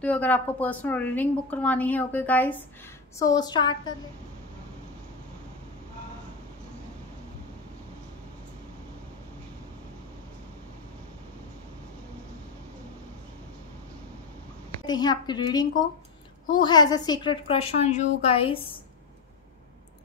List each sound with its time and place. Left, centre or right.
0.0 s a woman's voice: centre
14.9 s a woman's voice: centre